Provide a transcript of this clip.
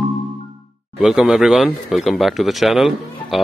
Welcome everyone, welcome back to the channel.